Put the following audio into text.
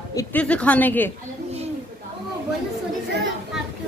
इतने से खाने के। बोलो सॉरी सॉरी।